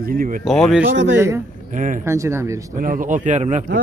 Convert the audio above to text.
Baho berishdimi bularga? Qanchadan berishdi? Mana hozir 6,5 dan.